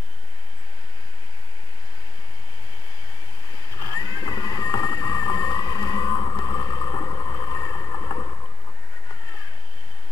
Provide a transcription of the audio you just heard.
(no speech)